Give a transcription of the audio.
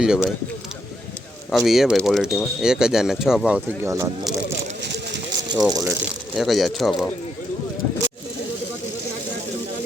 લ્યો ભાઈ, આવી એ ભાઈ ક્વોલિટીમાં 1006 ભાવ થઈ ગયો આનો આજનો ભાઈ. એવો ક્વોલિટી, 1006 ભાવ.